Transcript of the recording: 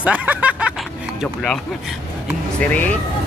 Joke lang. Siri.